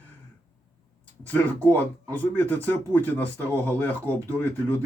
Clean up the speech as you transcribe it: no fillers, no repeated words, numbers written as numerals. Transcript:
Циркон. Розумієте, це Путіна старого легко обдурити людину.